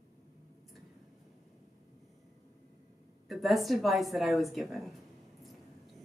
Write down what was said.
The best advice that I was given.